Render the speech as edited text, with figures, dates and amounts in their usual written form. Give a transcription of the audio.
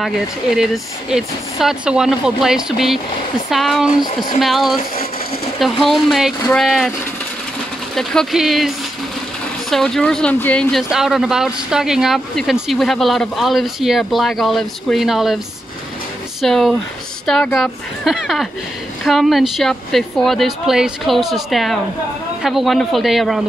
Market. It's such a wonderful place to be. The sounds, the smells, the homemade bread, the cookies. So Jerusalem Jane just out and about stocking up. You can see we have a lot of olives here, black olives, green olives. So stock up. Come and shop before this place closes down. Have a wonderful day around the